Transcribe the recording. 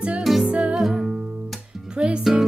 To the sun, praising.